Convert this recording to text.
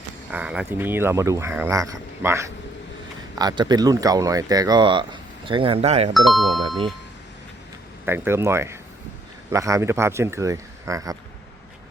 แล้วทีนี้เรามาดูหางลากครับมา อาจจะเป็นรุ่นเก่าหน่อย แต่ก็ใช้งานได้ครับไม่ต้องห่วงแบบนี้ แต่งเติมหน่อย ราคามิตรภาพเช่นเคยครับ